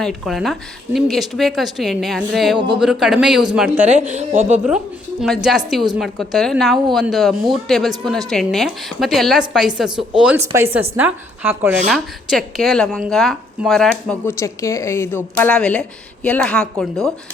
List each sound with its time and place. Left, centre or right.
0.0 s a woman's voice: centre
4.1 s a woman's voice: right
5.2 s a woman's voice: centre